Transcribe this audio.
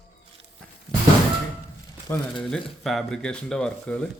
ഇപ്പോൾ നിലവിൽ ഫാബ്രിക്കേഷന്റെ വർക്കുകൾ.